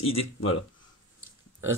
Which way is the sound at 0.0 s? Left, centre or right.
Centre.